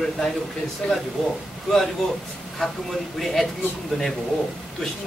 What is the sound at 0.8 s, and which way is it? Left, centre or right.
Speech, left.